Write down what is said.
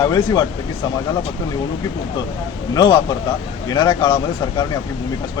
त्यावेळेसही वाटतं की समाजाला फक्त निवडणुकीपुरतं न वापरता येणाऱ्या काळामध्ये सरकारने आपली भूमिका स्पष्ट.